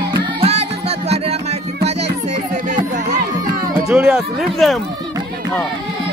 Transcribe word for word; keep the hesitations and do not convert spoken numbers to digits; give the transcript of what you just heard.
Julius, leave them. Ah.